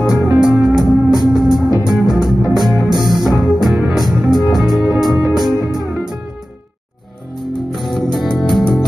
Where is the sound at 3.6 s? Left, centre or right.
Centre.